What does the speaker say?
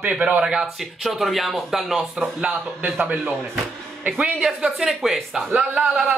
Però ragazzi ce lo troviamo dal nostro lato del tabellone. E quindi la situazione è questa. La la la la.